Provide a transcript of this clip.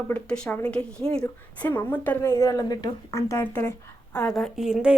ಬಿಡುತ್ತೆ ಶ್ರಾವಣಿಗೆ, ಏನಿದು ಸೇಮ್ ಅಮ್ಮನ ಥರನೇ ಇದ್ರಲ್ಲ ಅಂದ್ಬಿಟ್ಟು ಅಂತ ಇರ್ತಾರೆ. ಆಗ ಈ ಹಿಂದೆ.